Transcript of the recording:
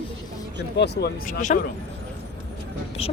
Tym posłom i senatorom.